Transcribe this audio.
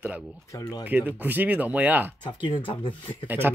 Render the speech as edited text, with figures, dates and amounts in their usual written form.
더라고. 별로 안 그래도 90이 넘어야 잡기는 잡는데.